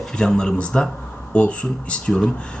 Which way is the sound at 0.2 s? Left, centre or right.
Centre.